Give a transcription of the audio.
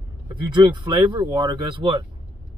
If you drink flavored water, guess what?